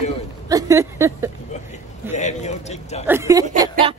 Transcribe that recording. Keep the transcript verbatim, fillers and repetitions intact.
You have your TikTok.